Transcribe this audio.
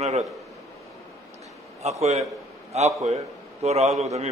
Ne radi. Ako je to razlog da mi